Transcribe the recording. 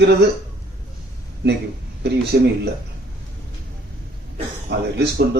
இன்னைக்கு பெரிய விஷயமே இல்லை. அதை ரிலீஸ் பண்ணுறது.